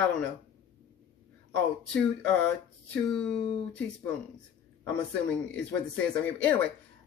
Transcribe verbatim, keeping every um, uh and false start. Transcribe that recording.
I don't know. Oh, two, uh, two teaspoons, I'm assuming is what it says on here. But anyway,